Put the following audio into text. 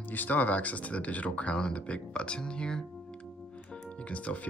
You still have access to the digital crown and the big button here. You can still feel